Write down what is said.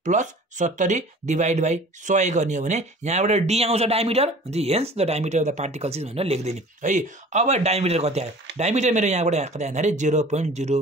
Plus 70 divide by 100 गर्ने हो भने यहाँबाट डी आउँछ डायमिटर, भनेपछि hence the diameter of the particles is भनेर लेखिदिने है। अब डायमिटर कति आयो? डायमिटर मेरो यहाँबाट कति आयो भन्दाखेरि 0.0।